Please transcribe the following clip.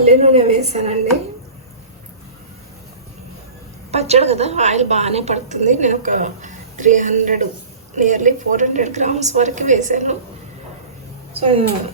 పల్లి నూనె వేసానండి. పచ్చడి కదా, ఆయిల్ బాగానే పడుతుంది. నేను ఒక 300 నియర్లీ 400 గ్రామ్స్ వరకు వేసాను. సో.